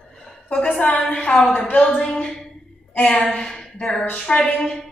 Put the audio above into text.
Focus on how they're building and they're shredding.